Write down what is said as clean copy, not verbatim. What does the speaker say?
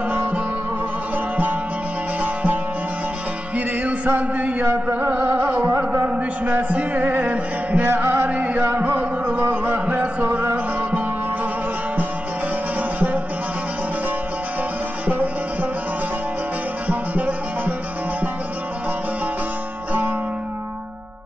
Olur. Bir insan dünyada vardan düşmesin, ne arayan olur vallah ne soran olur.